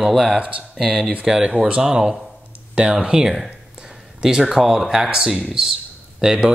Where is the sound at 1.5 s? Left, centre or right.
Right.